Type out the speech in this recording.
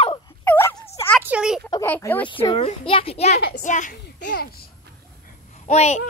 It was actually okay. It was true. Sure? Yeah. Yes. Wait.